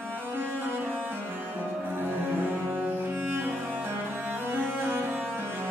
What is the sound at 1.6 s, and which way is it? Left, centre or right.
Cello, right.